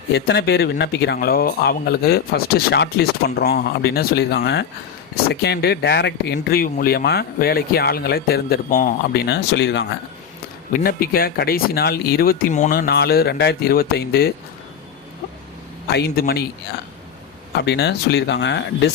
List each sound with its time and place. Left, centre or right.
0.1 s speech: left
15.9 s speech: left
17.6 s speech: left